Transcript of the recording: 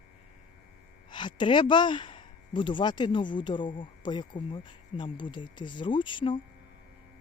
А треба будувати нову дорогу, по якому нам буде йти зручно.